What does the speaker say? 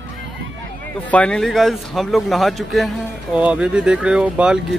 तो finally guys हम लोग नहा चुके हैं और अभी भी देख रहे हो बाल।